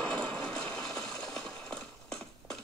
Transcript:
(no speech)